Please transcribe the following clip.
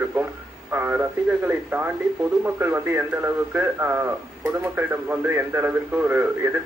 இருக்கும். ரசிகர்களை தாண்டி பொதுமக்கள் வந்து எந்த அளவுக்கு பொதுமக்களிடம் வந்து எந்த அளவிற்கு ஒரு எதிர்ப்பு.